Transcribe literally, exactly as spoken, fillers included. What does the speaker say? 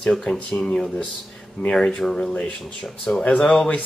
Still continue this marriage or relationship. So as I always